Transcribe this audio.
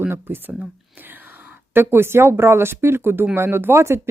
Написано. Так ось, я обрала шпильку, думаю, ну 20.